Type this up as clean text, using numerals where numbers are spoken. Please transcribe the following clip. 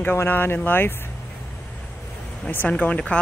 Going on in life. My son going to college.